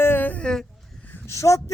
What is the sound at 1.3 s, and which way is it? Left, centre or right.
Speech, left.